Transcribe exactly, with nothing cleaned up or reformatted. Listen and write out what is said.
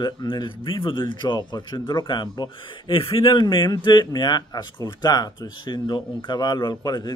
nel vivo del gioco a centrocampo e finalmente mi ha ascoltato, essendo un cavallo al quale tengo.